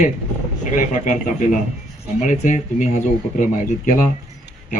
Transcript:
सगळ्या प्रकारचं आपल्याला सांभाळायचं आहे. तुम्ही हा जो उपक्रम आयोजित केला.